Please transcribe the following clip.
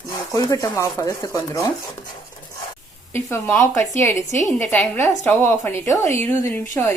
கொழுக்கட்டை மாவு பதத்துக்கு வந்துடும். இப்போ மாவு கட்டி ஆயிடுச்சு. இந்த டைமில் ஸ்டவ் ஆஃப் பண்ணிவிட்டு ஒரு 20 நிமிஷம்.